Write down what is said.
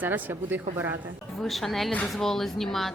Зараз я буду їх обирати. В Шанелі дозволили знімати.